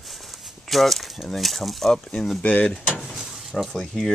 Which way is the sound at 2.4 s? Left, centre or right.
Left.